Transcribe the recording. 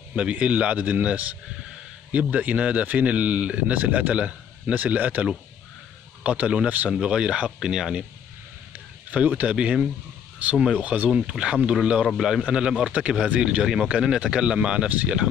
ما بيقل عدد الناس، يبدأ ينادى فين الناس القتلة، الناس اللي قتلوا نفسا بغير حق يعني، فيؤتى بهم ثم يؤخذون. الحمد لله رب العالمين، أنا لم أرتكب هذه الجريمة، وكأنني أتكلم مع نفسي، الحمد.